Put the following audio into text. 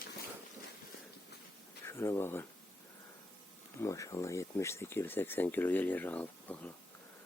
Şuna bakın. Maşallah 70 kilo, 80 kilo geliyor rahatlıkla.